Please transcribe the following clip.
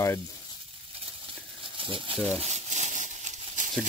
But it's a